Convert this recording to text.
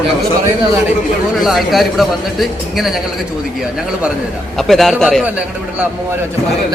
ഞങ്ങൾ പറയുന്നതാണ്, ഇതുപോലുള്ള ആൾക്കാർ ഇവിടെ വന്നിട്ട് ഇങ്ങനെ ഞങ്ങൾക്ക് ചോദിക്കുക, ഞങ്ങൾ പറഞ്ഞു തരാം. അപ്പൊ യഥാർത്ഥ അറിയാം. മാത്രമല്ല, ഞങ്ങളുടെ ഇവിടെയുള്ള അമ്മമാരും അച്ഛന്മാരും.